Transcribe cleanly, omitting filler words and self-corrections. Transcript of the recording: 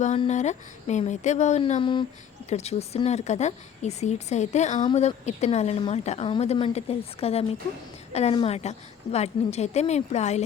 బాగున్నారా? మేమైతే బాగున్నాము. ఇక్కడ చూస్తున్నారు కదా, ఈ సీడ్స్ అయితే ఆముదం విత్తనాలు అనమాట. ఆముదం అంటే తెలుసు కదా మీకు, అదనమాట. వాటి నుంచి అయితే మేము ఇప్పుడు ఆయిల్.